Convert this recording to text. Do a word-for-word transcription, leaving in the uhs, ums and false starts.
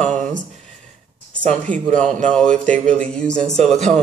Some people don't know if they really using silicone.